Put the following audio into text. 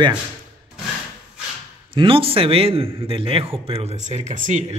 Vean, no se ven de lejos, pero de cerca sí.